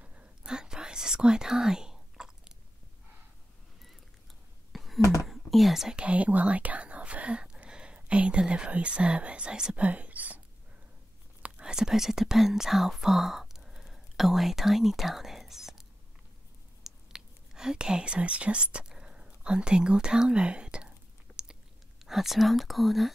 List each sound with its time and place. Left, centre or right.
0.0 s whispering: right
4.7 s a sound: centre
5.2 s whispering: centre
5.9 s speech: right
9.8 s whispering: right
11.4 s speech: centre
16.8 s whispering: centre
22.0 s speech: centre